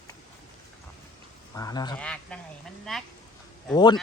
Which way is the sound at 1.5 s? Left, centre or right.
Centre.